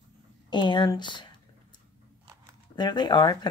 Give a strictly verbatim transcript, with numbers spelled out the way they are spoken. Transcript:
And there they are. I've got